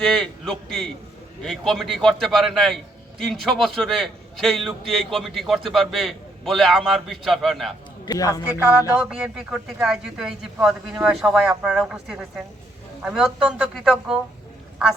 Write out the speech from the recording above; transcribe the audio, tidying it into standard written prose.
যে লোকটি এই কমিটি করতে পারে নাই 300 বছরে, সেই লোকটি এই কমিটি করতে পারবে বলে আমার বিশ্বাস হয় না। আজকে কালাদহ বিএনপি কর্তৃক আয়োজিত এই যে পদ বিনিময় সভায় আপনারা উপস্থিত হয়েছেন, আমি অত্যন্ত কৃতজ্ঞ।